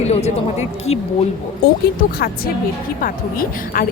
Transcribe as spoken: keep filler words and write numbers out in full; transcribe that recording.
যে তোমাদের কি বলবো। ও কিন্তু খাচ্ছে ভেটকি পাতুরি আর।